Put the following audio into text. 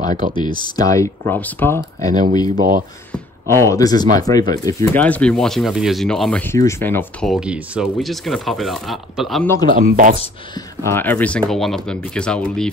I got the Skygrasper, and then we bought, oh, this is my favorite. If you guys been watching my videos, you know I'm a huge fan of Torgies. So we're just gonna pop it out, but I'm not gonna unbox every single one of them because I will leave